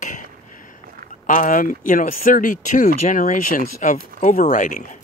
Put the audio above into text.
You know, 32 generations of overwriting.